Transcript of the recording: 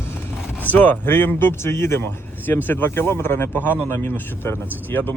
Все, гріємо дубцю, їдемо. 72 кілометри, непогано на мінус 14. Я думаю,